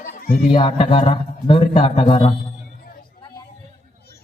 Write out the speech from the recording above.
ಹಿರಿಯ ಆಟಗಾರ, ನುರಿತ ಆಟಗಾರ.